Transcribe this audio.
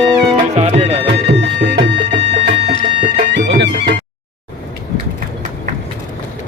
Okay sir.